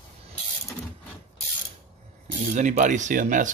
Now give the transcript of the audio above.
And does anybody see a mess